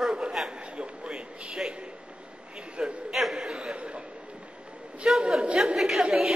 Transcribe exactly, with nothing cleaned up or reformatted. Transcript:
Heard what happened to your friend Jake. He deserves everything that's coming. Joseph, just because he